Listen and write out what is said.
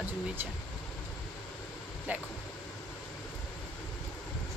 রয়েছে, দেখো।